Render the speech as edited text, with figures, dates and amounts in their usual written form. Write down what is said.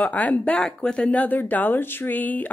I'm back with another Dollar Tree.